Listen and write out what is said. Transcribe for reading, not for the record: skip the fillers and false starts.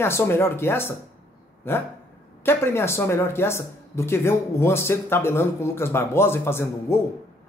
Premiação melhor do que essa? Né? Quer premiação melhor que essa? Do que ver o Rwan Seco tabelando com o Lucas Barbosa e fazendo um gol?